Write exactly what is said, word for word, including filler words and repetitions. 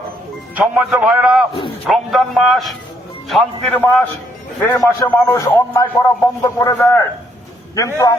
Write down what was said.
সম্মানিত ভাইরা, রমজান মাস শান্তির মাস, এই মাসে মানুষ অন্যায় করা বন্ধ করে দেয়, কিন্তু।